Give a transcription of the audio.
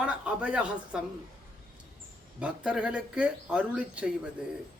அபயஹஸ்தம், பக்தர்களுக்கு அருளி செய்வது.